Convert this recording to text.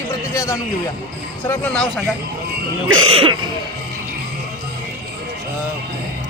प्रतिक्रिया जाणून घेऊया. सर, आपलं नाव सांगा.